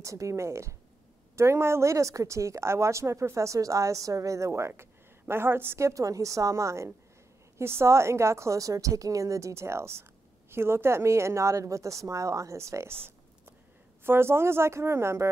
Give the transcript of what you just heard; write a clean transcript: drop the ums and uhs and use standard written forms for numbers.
To be made. During my latest critique, I watched my professor's eyes survey the work. My heart skipped when he saw mine. He saw it and got closer, taking in the details. He looked at me and nodded with a smile on his face. For as long as I could remember,